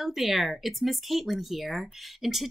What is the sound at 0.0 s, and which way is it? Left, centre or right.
Speech, centre.